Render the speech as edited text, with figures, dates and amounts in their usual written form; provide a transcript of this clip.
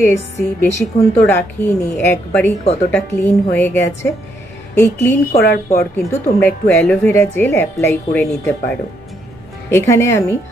এসছি, বেশিক্ষণ তো রাখিনি, একবারই কতটা ক্লিন হয়ে গেছে। এই ক্লিন করার পর কিন্তু তোমরা একটু aloe vera gel apply করে নিতে পারো। এখানে আমি